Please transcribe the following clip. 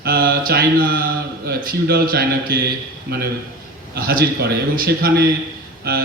China, feudal চায়নাকে মানে হাজির করে এবং সেখানে।